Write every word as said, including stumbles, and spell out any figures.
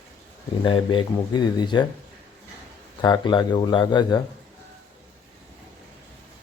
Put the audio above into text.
એનાએ bag મૂકી દીધી છે. થાક લાગે એવું લાગે છે.